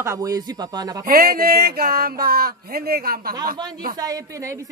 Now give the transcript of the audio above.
Boye ezwi papa na papa. Hene gamba, hene gamba. Navandisa ye mpe nayebisi.